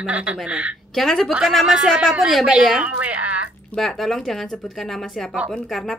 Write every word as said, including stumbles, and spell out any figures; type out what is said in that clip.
Gimana gimana? Jangan sebutkan nama siapapun ya, Mbak, ya. W A. Mbak, tolong jangan sebutkan nama siapapun karena